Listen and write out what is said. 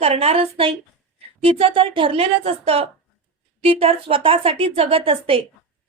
करणारच नाही. तिचं तर ठरलेलंच असतं. ती तर स्वतःसाठी जगत असते.